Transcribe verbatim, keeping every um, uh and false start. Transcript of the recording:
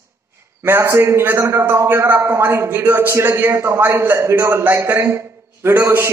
मैं आपसे एक निवेदन करता हूं कि अगर आपको हमारी वीडियो अच्छी लगी है तो हमारी वीडियो को लाइक करें, वीडियो को।